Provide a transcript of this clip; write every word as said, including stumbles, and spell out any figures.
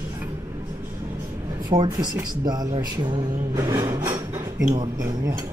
forty-six dollars yung in-order niya.